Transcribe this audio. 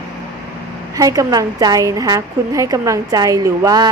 ให้กำลังใจนะคะ คุณให้กำลังใจหรือว่า